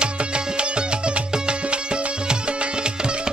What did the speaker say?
(no speech)